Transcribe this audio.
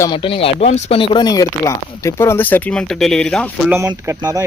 மட்டும் நீங்கள் அட்வான்ஸ் பண்ணி கூட நீங்கள் எடுத்துக்கலாம். டிப்பர் வந்து செட்டில்மெண்ட் டெலிவரி தான். ஃபுல் அமௌண்ட் கட்டினா தான்.